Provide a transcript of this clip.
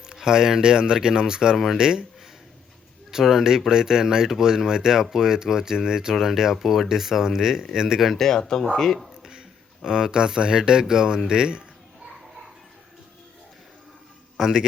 Hi అండి, అందరికీ నమస్కారం అండి. చూడండి, ఇప్పుడైతే నైట్ భోజనం అయితే అప్పు ఎత్తుకొచ్చింది. చూడండి, అప్పు వడ్డిస్తూ ఉంది. ఎందుకంటే అత్తమ్మకి కాస్త హెడేక్గా ఉంది, అందుకే.